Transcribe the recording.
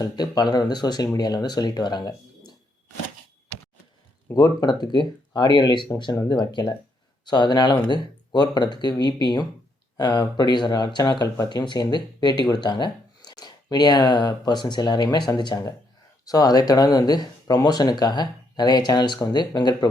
சொல்லிட்டு பலர் வந்து சோஷியல் மீடியாவில் வந்து சொல்லிட்டு வராங்க. கோட் படத்துக்கு audio release function வந்து வைக்கலை. ஸோ அதனால் வந்து கோட் படத்துக்கு விபியும் ப்ரொடியூசர் அர்ச்சனா கல்பாத்தியும் சேர்ந்து பேட்டி கொடுத்தாங்க. மீடியா பர்சன்ஸ் எல்லாரையுமே சந்தித்தாங்க. ஸோ அதை தொடர்ந்து வந்து ப்ரொமோஷனுக்காக நிறைய சேனல்ஸ்க்கு வந்து வெங்கட் பிரபு.